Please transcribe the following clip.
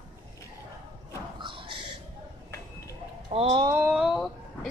Gosh. Oh.